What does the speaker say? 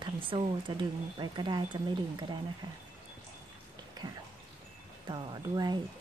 ทำโซ่จะดึงไปก็ได้จะไม่ดึงก็ได้นะคะ ค่ะ ต่อด้วย